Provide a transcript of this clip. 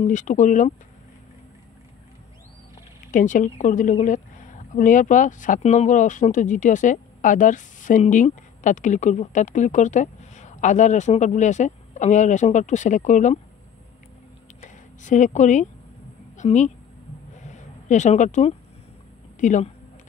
ইংলিছটো কৰি ল'ম। কেঞ্চেল কৰি দিলে গ'লে আপুনি ইয়াৰ পৰা 7 নম্বৰ অপশ্যনটো যিটো আছে আধাৰ চিডিং, তাত ক্লিক কৰিব। তাত ক্লিক কৰোঁতে আধাৰ ৰেচন কাৰ্ড বুলি আছে। আমি ৰেচন কাৰ্ডটো চিলেক্ট কৰি ল'ম। চিলেক্ট কৰি আমি ৰেচন কাৰ্ডটো দি ল'ম।